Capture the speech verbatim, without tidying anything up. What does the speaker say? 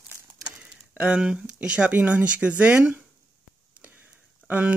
Ähm, ich habe ihn noch nicht gesehen. Ähm,